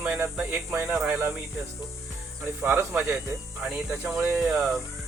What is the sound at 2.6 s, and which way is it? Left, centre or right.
Speech, centre.